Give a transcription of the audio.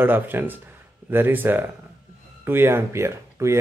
Third options, there is a 2 ampere.